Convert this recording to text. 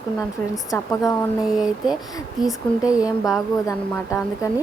Friends. చప్పగా ఉన్నాయి అయితే తీసుకుంటే ఏం బాగోదన్నమాట. అందుకని.